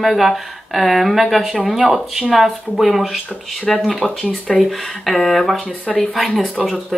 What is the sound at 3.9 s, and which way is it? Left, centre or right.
Speech, centre.